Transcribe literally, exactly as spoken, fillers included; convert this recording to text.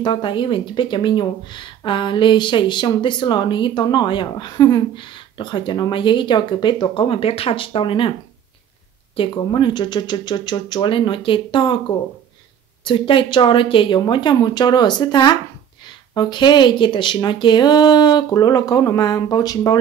Tao tại even chỉ biết cho mình nhiều à lê chạy xong tới số lò này tao nói à đó khỏi cho nó mà giấy cho cái bé tổ có mà bé khá tao này nè chị cũng muốn cho cho cho cho cho cho lên nó chị to cổ rồi chạy cho nó chị dùng món cho một cho rồi xí thá. Ok chị tại vì nó chị ơ của lỗ là câu nó mà bao chín bao.